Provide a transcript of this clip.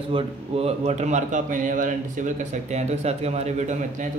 Water mark को आप enable and disable कर सकते हैं। तो साथ ही हमारे वीडियो में इतना ही।